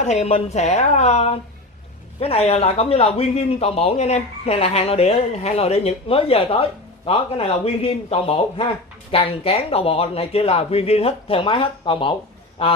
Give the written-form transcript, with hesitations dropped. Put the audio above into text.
Thì mình sẽ cái này là cũng như là nguyên zin toàn bộ nha anh em. Này là hàng nội địa Nhật mới về tới. Đó, cái này là nguyên zin toàn bộ ha. Cần cán đầu bò này kia là nguyên zin hết, theo máy hết toàn bộ.